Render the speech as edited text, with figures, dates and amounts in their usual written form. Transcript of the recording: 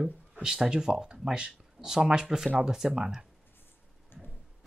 Está de volta, mas só mais para o final da semana.